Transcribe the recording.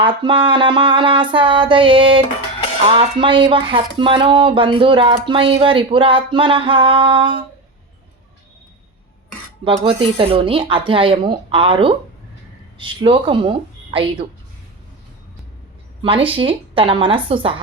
ఆత్మానమానాసాదయేత్ ఆత్మైవ హత్మనో బంధురాత్మైవ రిపురాత్మనః. భగవద్గీతలోని అధ్యాయము 6 శ్లోకము 5. మనిషి తన మనస్సు.